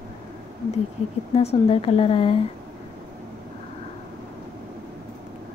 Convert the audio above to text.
देखिए कितना सुंदर कलर आया है।